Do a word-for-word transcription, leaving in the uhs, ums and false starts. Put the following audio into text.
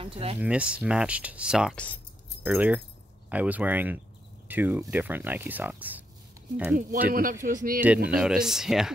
Today. Mismatched socks. Earlier, I was wearing two different Nike socks. And one went up to his knee. Didn't notice. Yeah.